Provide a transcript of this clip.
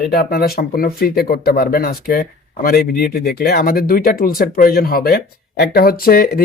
এটা আপনারা সম্পূর্ণ ফ্রিতে করতে পারবেন আজকে আমার এই ভিডিওটি দেখলে। আমাদের দুইটা টুলসের প্রয়োজন হবে, একটা হচ্ছে।